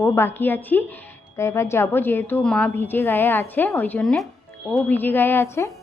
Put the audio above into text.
বাকি আছি। তাই এবার যাবো, যেহেতু মা ভিজে গায়ে আছে ওই জন্যে ও ভিজে গায়ে আছে।